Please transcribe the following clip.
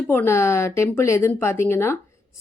போன டெம்பிள் எதுன்னு பார்த்தீங்கன்னா